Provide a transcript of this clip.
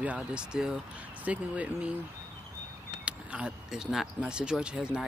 Y'all just still sticking with me. It's not, my situation has not